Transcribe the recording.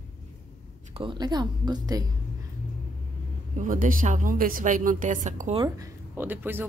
Ficou legal, gostei. Eu vou deixar, vamos ver se vai manter essa cor ou depois eu